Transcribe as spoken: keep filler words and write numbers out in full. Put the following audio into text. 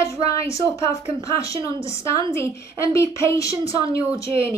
Rise up, have compassion, understanding, and be patient on your journey.